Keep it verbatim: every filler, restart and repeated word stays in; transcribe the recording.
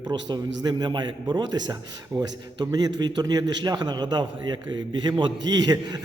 Просто з ним немає як боротися. Ось то мені твій турнірний шлях нагадав, як е, бігемот діє.